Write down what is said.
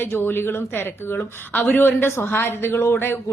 ജോലികളും തിരക്കുകളും അവരവരുടെ സ്വകാര്യതകളോടെ.